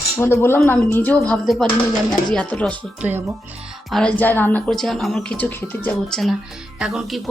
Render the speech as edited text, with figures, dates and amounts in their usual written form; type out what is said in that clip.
তোমাদের বললাম না, আমি নিজেও ভাবতে পারিনি যে আমি আজকে এতটা অসুস্থ হয়ে যাবো। আর আজ যা রান্না করছি, কারণ আমার কিছু খেতে ইচ্ছা করছে না। এখন কি।